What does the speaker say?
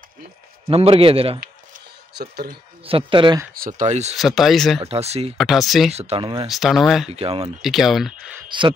Number क्या है तेरा? 70 70 27 27 88 88 97 97 51 51।